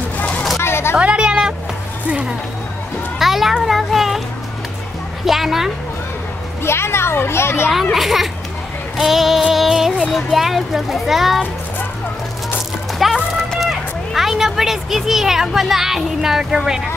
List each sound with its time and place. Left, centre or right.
0.2 s a sound: centre
0.6 s a sound: left
0.9 s a woman's voice: centre
3.2 s a child's voice: centre
5.2 s a child's voice: centre
6.6 s a child's voice: left
7.7 s a child's voice: centre
13.0 s music: centre
13.6 s speech: centre